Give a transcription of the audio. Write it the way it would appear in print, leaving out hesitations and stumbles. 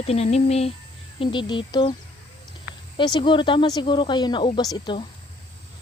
Tinanim eh. Hindi dito. Eh siguro, tama siguro kayo na ubas ito.